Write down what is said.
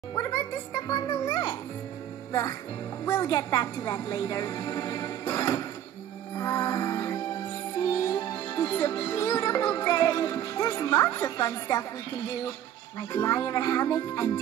What about the stuff on the list? Ugh, we'll get back to that later. See? It's a beautiful day. There's lots of fun stuff we can do. Like lie in a hammock and